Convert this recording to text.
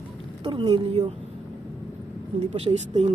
Tornilyo. Hindi pa siya stainless.